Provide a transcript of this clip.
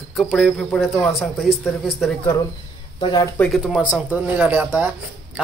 कपडे फिपडे तुम्हाला सांगतो इस्त्री फिस्तरी करून तर गाठपैकी तुम्हाला सांगतो निघाले आता.